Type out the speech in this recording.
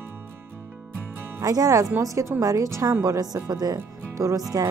اگر از ماسکتون برای چند بار استفاده درست.